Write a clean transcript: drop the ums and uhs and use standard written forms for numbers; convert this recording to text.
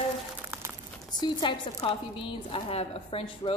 Two types of coffee beans. I have a French roast.